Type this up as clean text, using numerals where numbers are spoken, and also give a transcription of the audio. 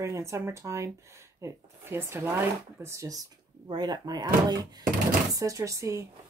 And summertime, Fiesta Lime was just right up my alley. It was citrusy.